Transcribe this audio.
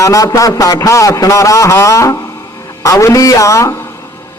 ज्ञानाचा साठा असणारा हा अवलिया.